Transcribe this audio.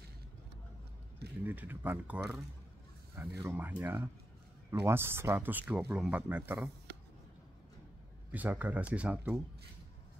Jadi ini di depan gor. Nah, ini rumahnya luas 124 meter. Bisa garasi satu.